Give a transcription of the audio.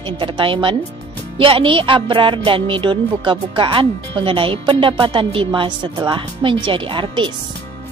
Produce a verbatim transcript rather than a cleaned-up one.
Entertainment, yakni Abrar dan Midun buka-bukaan mengenai pendapatan Dimas setelah menjadi artis.